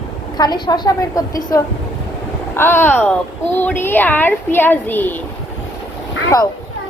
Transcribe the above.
খালি শশা বের করতেছো। ও, পুরি আর পেঁয়াজি খাও।